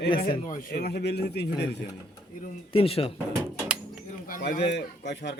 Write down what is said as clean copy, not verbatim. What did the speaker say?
এই মাসে বিল দিয়েছি 300 টাকা দিয়েছি আমি। 300। কয় যে কয় সরকার।